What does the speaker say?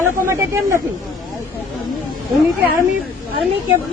લોકો માટે કેમ નથી? હું નીચે આર્મી કેમ્પ.